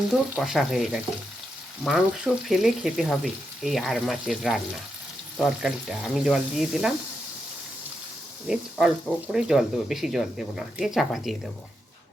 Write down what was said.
সুন্দর কষা হয়ে গেছে। মাংস ফেলে খেতে হবে এই আর মাছের রান্না তরকারিটা। আমি জল দিয়ে দিলাম, বেশ অল্প করে জল দেবো, বেশি জল দেবো না, দিয়ে চাপা দিয়ে দেবো।